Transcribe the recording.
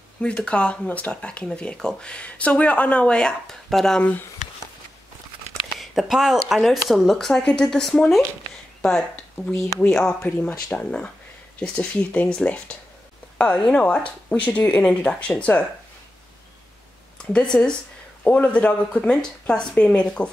Move the car and we'll start packing the vehicle. So we are on our way up, but the pile, I know it still looks like it did this morning, but we are pretty much done now. Just a few things left. Oh, you know what? We should do an introduction. So this is all of the dog equipment plus spare medical.